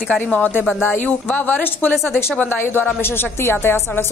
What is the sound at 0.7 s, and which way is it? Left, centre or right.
Speech, left.